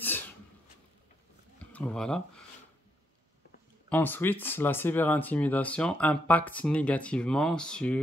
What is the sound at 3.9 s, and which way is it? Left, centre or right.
Speech, centre.